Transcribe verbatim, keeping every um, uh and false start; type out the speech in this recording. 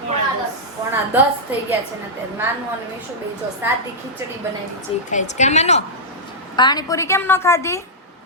પોણા દસ થઈ ગયા છે ને અત્યારે માનુ અને મીશુ બે જો સાદી ખીચડી બનાવી છે, એ ખાય છે. કાં માનો, પાણીપુરી કેમ ન ખાધી?